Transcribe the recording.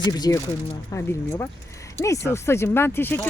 Cibiciye konular. Ha bilmiyor bak. Neyse ustacığım ben teşekkür